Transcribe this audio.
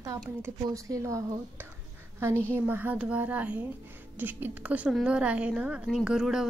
आता आपण इथे पोहोचलेलो आहोत आणि हे महाद्वार आहे जे इतकं सुंदर आहे ना, आणि गरुडा.